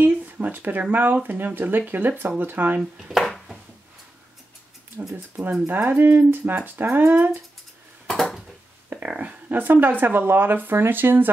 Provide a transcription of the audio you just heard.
Much better mouth, and you don't have to lick your lips all the time. I'll just blend that in to match that. There. Now some dogs have a lot of furnishings.